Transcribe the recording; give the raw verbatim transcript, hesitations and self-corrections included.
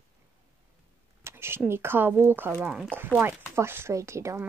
Just need Kyle Walker, I'm quite frustrated on.